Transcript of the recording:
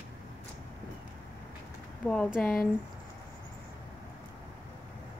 Walden.